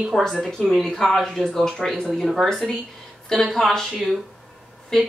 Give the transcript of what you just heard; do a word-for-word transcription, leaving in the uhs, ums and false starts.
Courses at the community college, you just go straight into the university. It's gonna cost you fifty.